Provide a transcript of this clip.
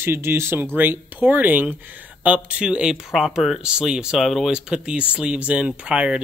To do some great porting up to a proper sleeve. So I would always put these sleeves in prior to